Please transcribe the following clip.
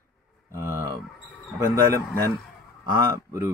അപ്പോൾ എന്തായാലും ഞാൻ ആ ഒരു